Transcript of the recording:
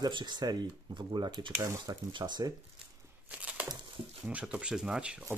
Lepszych serii w ogóle, jakie czytałem ostatnim czasy. Muszę to przyznać.